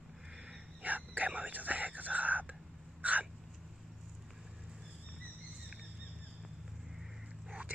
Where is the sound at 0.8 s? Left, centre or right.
Right.